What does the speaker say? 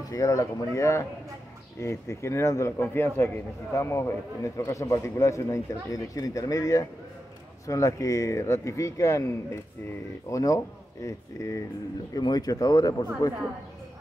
Llegar a la comunidad, generando la confianza que necesitamos. En nuestro caso en particular es una elección intermedia, son las que ratifican o no lo que hemos hecho hasta ahora, por supuesto.